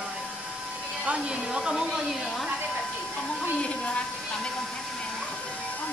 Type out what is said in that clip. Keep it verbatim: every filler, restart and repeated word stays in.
Con gì nữa? Con muốn con gì nữa? Con muốn con gì nữa hả? Tạm mấy con khác cho mẹ. Con.